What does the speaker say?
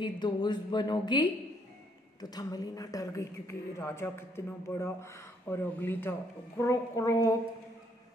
दोस्त बनोगी? तो थम्बलीना डर गई क्योंकि ये राजा कितना बड़ा और अगली था। Crow crow.